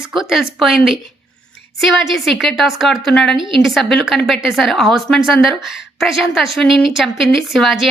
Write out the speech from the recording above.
కు తెలిసిపోయింది. Shivaji secret task ఆడుతున్నాడని ఇంటి సభ్యులు కనిపెట్టేశారు. హౌస్మేట్స్ అందరూ ప్రశాంత్ అశ్వినిని చంపింది శివాజీ.